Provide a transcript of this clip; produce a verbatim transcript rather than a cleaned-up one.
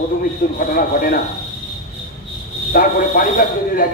মধুমৃত্যুর ঘটনা ঘটে না। তারপরে পারিপার্শ্বিক যদি দেখেন।